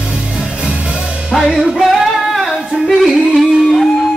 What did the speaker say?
How you run to me.